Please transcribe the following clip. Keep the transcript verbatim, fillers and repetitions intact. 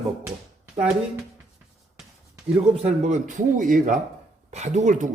먹고 딸이 일곱 살 먹은 두 애가 바둑을 두고.